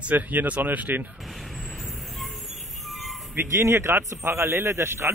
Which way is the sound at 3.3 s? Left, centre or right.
Right.